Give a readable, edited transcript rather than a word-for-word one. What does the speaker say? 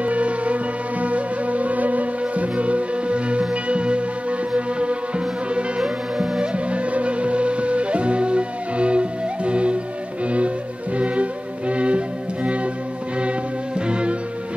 (no speech)